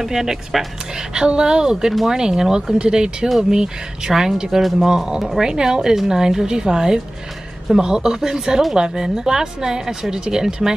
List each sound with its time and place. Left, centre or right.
0.0 s a woman's voice: centre
1.1 s a woman's voice: right